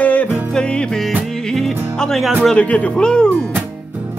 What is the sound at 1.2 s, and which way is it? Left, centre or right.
Music, centre.